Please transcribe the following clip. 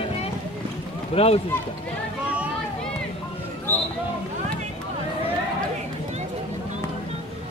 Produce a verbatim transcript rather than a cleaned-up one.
Bravo çocuklar.